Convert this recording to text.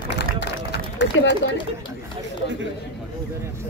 इसके बाद कौन है?